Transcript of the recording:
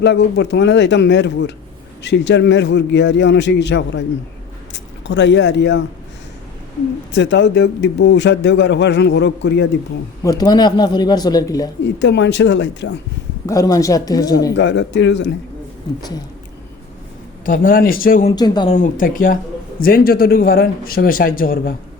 লাগুক, বর্তমানে যাইতাম মেহেরপুর, শিলচর মেহেরপুর গিয়া আরিয়া অনো চিকিৎসা করাইমু। করাইয়া আরিয়া যেটাও দেউক দিব, ঔষধ দেউক আর অপারেশন করউক করিয়া দিব। বর্তমানে আপনার পরিবার চলের কিলা? ইতা মানষে চালাইতরা। গাঁওর মানষে, আত্মীয় স্বজনে? গাঁওর আত্মীয় স্বজনে। আচ্ছা। তো আপনারা নিশ্চয়ই হুনছইন তানর মুখ থাকিয়া, যেইন যতটুকু পারইন সবে সাহায্য করবা।